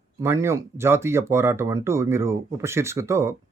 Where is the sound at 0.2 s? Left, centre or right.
Centre.